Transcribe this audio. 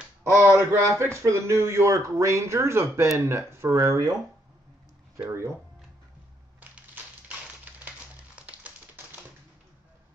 Autographics for the New York Rangers of Ben Ferrario.